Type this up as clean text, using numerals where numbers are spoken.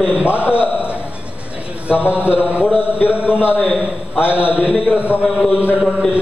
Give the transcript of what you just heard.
మాట సంవత్సరం కూడా తీరకుండానే ఆయన ఎన్నికల సమయంలో వచ్చినటువంటి.